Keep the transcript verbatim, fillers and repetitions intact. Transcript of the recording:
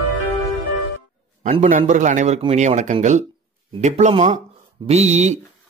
அன்பு நண்பர்கள் அனைவருக்கும் இனிய வணக்கங்கள். Diploma, BE.